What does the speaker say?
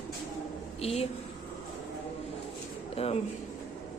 І